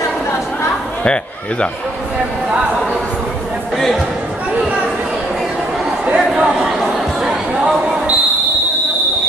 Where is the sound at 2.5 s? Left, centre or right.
Right.